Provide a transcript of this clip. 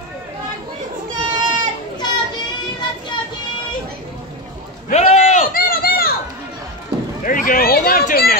Winston! Go, D! Let's go, D! Middle! Middle, middle! There you go. Hold on to him now.